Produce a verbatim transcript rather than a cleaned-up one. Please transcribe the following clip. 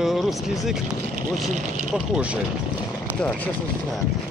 Русский язык очень похожий. Так, сейчас узнаем.